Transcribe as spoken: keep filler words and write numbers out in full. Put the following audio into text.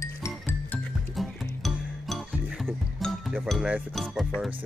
She, she have a nice little spot for herself.